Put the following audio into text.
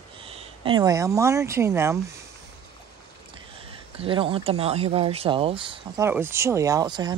Anyway, I'm monitoring them because we don't want them out here by ourselves. I thought it was chilly out, so I had